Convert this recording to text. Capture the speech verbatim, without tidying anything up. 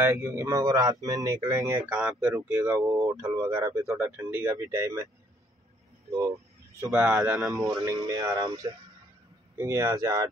है, क्योंकि मैं को रात में निकलेंगे, कहाँ पे रुकेगा वो होटल वगैरह पे, थोड़ा ठंडी का भी टाइम है, तो सुबह आ जाना मॉर्निंग में आराम से, क्योंकि यहाँ से आठ।